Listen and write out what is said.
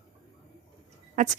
আজকে।